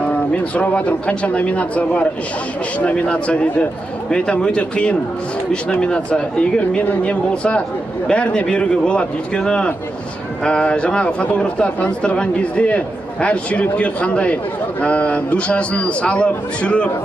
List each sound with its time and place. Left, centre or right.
0.0 s a man's voice: centre